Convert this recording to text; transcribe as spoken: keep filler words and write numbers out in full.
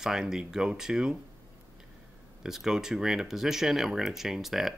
Find the go to, this go to random position, and we're gonna change that.